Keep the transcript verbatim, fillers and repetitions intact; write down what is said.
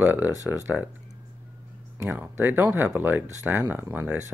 About this is that, you know, they don't have a leg to stand on when they say.